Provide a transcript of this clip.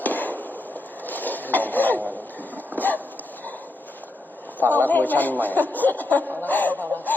รวมพลังกัน ฝากรักเวอร์ชั่นใหม่